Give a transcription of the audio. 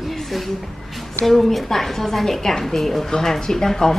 Serum. Serum hiện tại cho da nhạy cảm thì ở cửa hàng chị đang có.